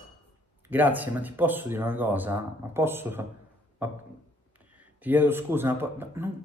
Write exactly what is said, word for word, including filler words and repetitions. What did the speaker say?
Grazie, ma ti posso dire una cosa? Ma posso... Ma ti chiedo scusa, ma, po- ma non...